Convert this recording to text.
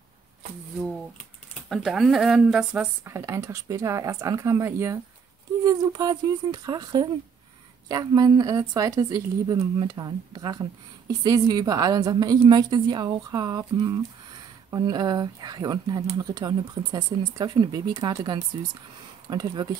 So. Und dann das, was halt einen Tag später erst ankam bei ihr. Diese super süßen Drachen. Ja, mein zweites, ich liebe momentan Drachen. Ich sehe sie überall und sage mir, ich möchte sie auch haben. Und ja, hier unten halt noch ein Ritter und eine Prinzessin. Das ist, glaube ich, für eine Babykarte ganz süß. Und hat wirklich